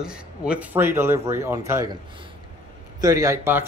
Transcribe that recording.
With free delivery on Kogan. 38 bucks.